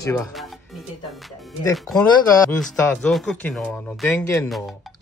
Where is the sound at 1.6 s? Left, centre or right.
Centre.